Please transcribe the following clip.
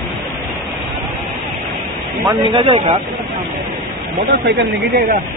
Man niga jai kha. Motorcycle nigi jai kha.